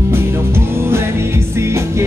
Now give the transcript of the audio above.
Y no pude ni siquiera.